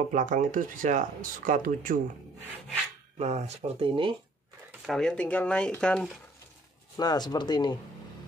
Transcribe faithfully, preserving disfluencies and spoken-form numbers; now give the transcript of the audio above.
Belakang itu bisa suka tujuh. Nah, seperti ini. Kalian tinggal naikkan. Nah, seperti ini.